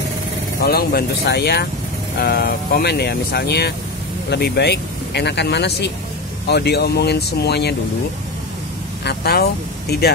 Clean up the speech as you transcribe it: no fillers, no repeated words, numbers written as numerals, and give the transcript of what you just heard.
Tolong bantu saya komen ya, misalnya lebih baik enakan mana sih, oh diomongin semuanya dulu atau tidak.